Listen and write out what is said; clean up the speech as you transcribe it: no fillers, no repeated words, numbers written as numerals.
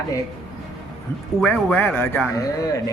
เด็ก อุแวะอุแวะเหรออาจารย์ เออ